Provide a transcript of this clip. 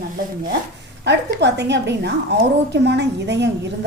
நல்லதுங்க. அடுத்து பார்த்தீங்க அப்படின்னா ஆரோக்கியமான இதயம் இருந்தால்.